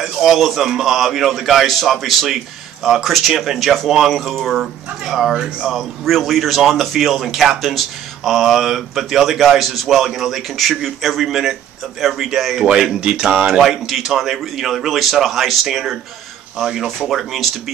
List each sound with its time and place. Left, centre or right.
0.0 s speech: centre